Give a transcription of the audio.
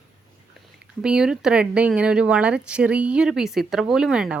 അപ്പോൾ ഈ ഒരു ത്രെഡ് ഇങ്ങനെ ഒരു വളരെ ചെറിയൊരു പീസ്, ഇത്ര പോലും വേണ്ട.